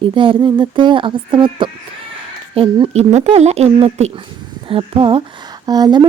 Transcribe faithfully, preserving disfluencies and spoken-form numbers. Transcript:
ഇതായിരുന്നു ഇന്നത്തെ അവസ്ഥ മൊത്തം. ഇന്നത്തെ അല്ല, എന്നത്തെ. അപ്പോൾ നമ്മൾ.